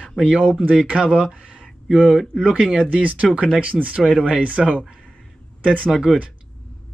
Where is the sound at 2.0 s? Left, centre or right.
Centre.